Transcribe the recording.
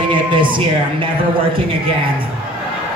It this year. I'm never working again.